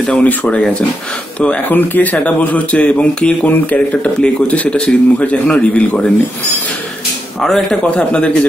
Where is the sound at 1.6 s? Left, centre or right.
Left.